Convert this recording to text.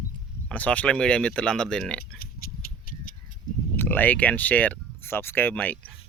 మన social media మిత్రులందరూ దీన్ని like and share, subscribe my.